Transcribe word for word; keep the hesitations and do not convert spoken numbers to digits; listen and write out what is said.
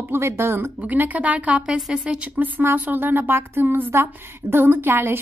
Toplu ve dağınık. Bugüne kadar K P S S çıkmış sınav sorularına baktığımızda dağınık yerleşme